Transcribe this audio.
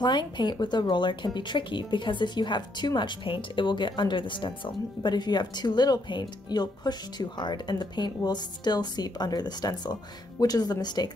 Applying paint with a roller can be tricky because if you have too much paint, it will get under the stencil, but if you have too little paint, you'll push too hard and the paint will still seep under the stencil, which is the mistake.